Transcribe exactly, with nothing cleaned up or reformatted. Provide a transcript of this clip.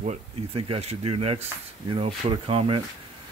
What you think I should do next, you know, put a comment.